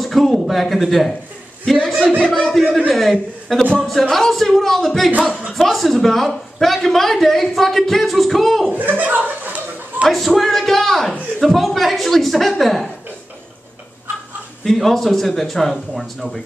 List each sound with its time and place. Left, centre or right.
0.0 s a man's voice: centre
2.1 s speech: left
2.9 s a man's voice: centre
8.7 s speech: right
9.4 s a sound: right
10.0 s a man's voice: centre
14.6 s a man's voice: centre